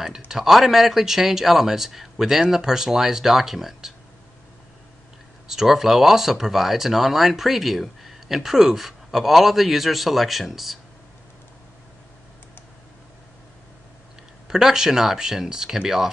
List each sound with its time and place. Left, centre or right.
0.3 s a man's voice: centre
5.5 s speech: centre
14.5 s a man's voice: centre